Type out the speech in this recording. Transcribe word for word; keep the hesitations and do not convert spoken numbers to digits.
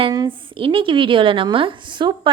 Friends, இன்றைக்கி வீடியோவில் நம்ம சூப்பர்.